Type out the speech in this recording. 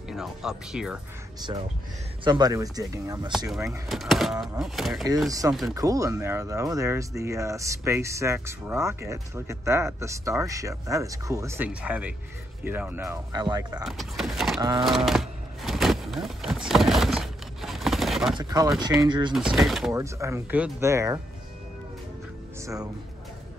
You know, up here. So somebody was digging, I'm assuming. Oh, there is something cool in there, though. There's the SpaceX rocket. Look at that, the Starship. That is cool. This thing's heavy. You don't know. I like that. Nope, that's it. Lots of color changers and skateboards. I'm good there. So